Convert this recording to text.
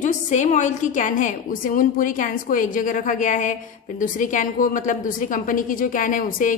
जो same oil की can है उसे उन पूरी कैंस को एक जगह रखा गया है, फिर दूसरी कैन को मतलब दूसरी कंपनी की जो कैन है उसे एक।